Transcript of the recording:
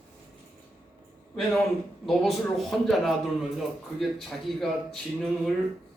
왜냐하면 로봇을 혼자 놔두면요, 그게 자기가 지능을